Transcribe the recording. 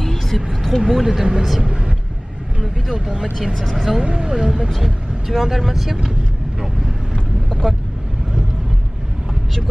C'est trop beau le dalmatien. Он увидел далматинца, сказал: о, далматин. Tu veux un dalmatien? Non. Pourquoi? Je